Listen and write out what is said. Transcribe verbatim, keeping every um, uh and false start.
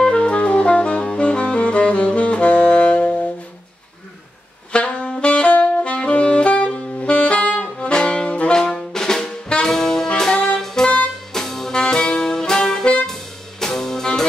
(no speech)